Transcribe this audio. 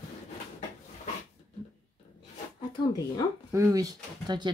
Attendez, hein. Oui, t'inquiète.